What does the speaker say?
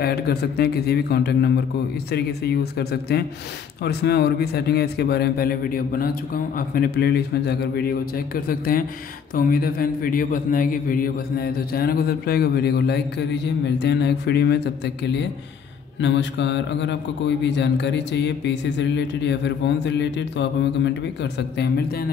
Add कर सकते हैं, किसी भी कॉन्टैक्ट नंबर को इस तरीके से यूज़ कर सकते हैं। और इसमें और भी सेटिंग है, इसके बारे में पहले वीडियो बना चुका हूँ, आप मेरे प्लेलिस्ट में जाकर वीडियो को चेक कर सकते हैं। तो उम्मीद है फ्रेंड्स वीडियो पसंद आएगी। वीडियो पसंद आए तो चैनल को सब्सक्राइब और वीडियो को लाइक कर दीजिए। मिलते हैं नेक्स्ट वीडियो में, तब तक के लिए नमस्कार। अगर आपको कोई भी जानकारी चाहिए पीसी से रिलेटेड या फिर फ़ोन से रिलेटेड तो आप हमें कमेंट भी कर सकते हैं। मिलते हैं।